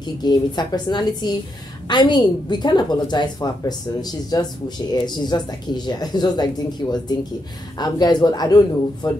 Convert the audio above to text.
Game. It's her personality. I mean, we can't apologize for her person. She's just who she is. She's just Acacia. Just like Dinky was Dinky. Guys, but I don't know. For